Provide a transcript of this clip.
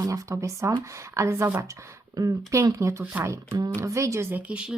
W Tobie są, ale zobacz, pięknie tutaj wyjdziesz z jakiejś